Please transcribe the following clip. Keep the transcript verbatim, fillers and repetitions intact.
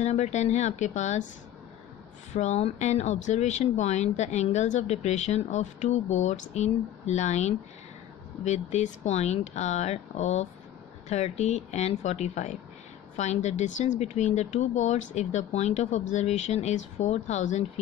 Number ten है आपके पास, from an observation point the angles of depression of two boats in line with this point are of thirty and forty-five. Find the distance between the two boats if the point of observation is four thousand feet.